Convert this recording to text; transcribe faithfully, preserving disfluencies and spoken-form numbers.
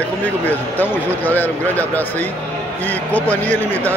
É comigo mesmo. Tamo junto, galera. Um grande abraço aí. E Companhia Limitada.